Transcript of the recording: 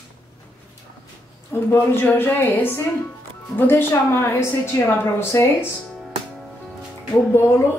O bolo de hoje é esse. Vou deixar uma receitinha lá pra vocês. O bolo.